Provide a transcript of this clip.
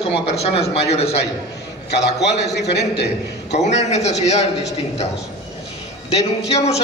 Como personas mayores hay. Cada cual es diferente, con unas necesidades distintas. Denunciamos.